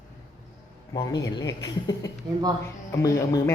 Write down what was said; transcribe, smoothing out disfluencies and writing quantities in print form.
มองไม่เห็นเลข เห็นบ่ เอามือแม่